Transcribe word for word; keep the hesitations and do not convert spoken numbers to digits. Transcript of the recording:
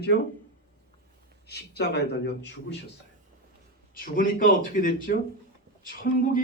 십자가에 달려 죽으셨어요. 죽으니까 어떻게 됐죠? 천국이.